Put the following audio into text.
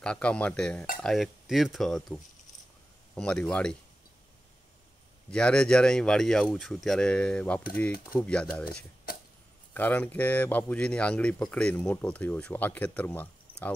કાકા માટે આ એક તીર્થ હતું અમારી વાડી. જ્યારે જ્યારે અહીં વાડીએ આવું છું ત્યારે બાપુજી ખૂબ યાદ આવે છે, કારણ કે બાપુજીની આંગળી પકડીને મોટો થયો છું આ ખેતરમાં, આ.